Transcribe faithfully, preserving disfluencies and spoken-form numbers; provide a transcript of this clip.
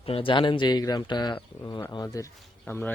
আপনারা জানেন যে এই গ্রামটা আমাদের, আমরা।